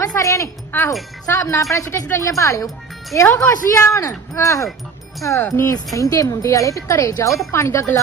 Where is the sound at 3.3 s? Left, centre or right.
Left.